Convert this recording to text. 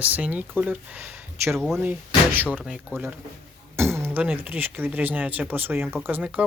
Синій колір, червоний та чорний колір. Вони трішки відрізняються по своїм показникам.